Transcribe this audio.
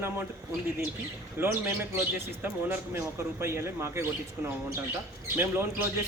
Amount ఉంది దీనికి. Loan మేమే క్లోజ్ చేసి ఇస్తాం. ఓనర్కి మేము ఒక్క రూపాయి ఇవ్వలే, మాకే కొట్టించుకున్నాం అమౌంట్ అంతా. మేము లోన్ క్లోజ్ చేసి.